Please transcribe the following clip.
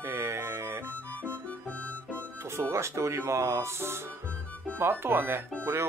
塗装がしております。あとはね、これを